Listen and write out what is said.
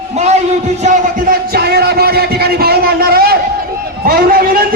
महायुतीच्या वतीनं जाहीर आभार या ठिकाणी भाऊ मानणार आहे. भाऊला विनंती.